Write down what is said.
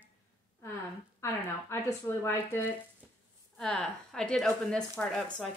I don't know. I just really liked it. I did open this part up so I